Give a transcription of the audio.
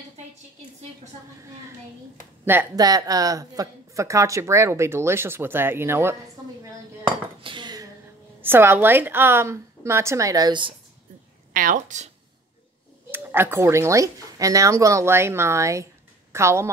Chicken soup or something like that, maybe. That focaccia bread will be delicious with that. You know what? It's gonna be really good. It's gonna be really good. So I laid my tomatoes out accordingly, and now I'm going to lay my calamari.